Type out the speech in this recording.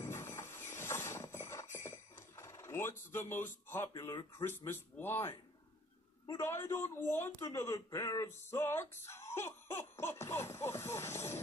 What's the most popular Christmas wine? But I don't want another pair of socks.